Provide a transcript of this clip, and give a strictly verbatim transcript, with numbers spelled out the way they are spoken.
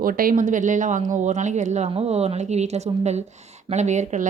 ஒரு டைம் வந்து வெளிலலாம் வாங்குவோம். ஒரு நாளைக்கு வெளில வாங்குவோம், ஒரு நாளைக்கு வீட்டில் சுண்டல், இல்லைனா வேர்க்கடலை.